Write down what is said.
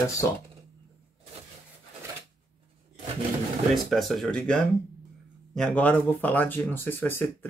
Olha só. E três peças de origami. E agora eu vou falar de, não sei se vai ser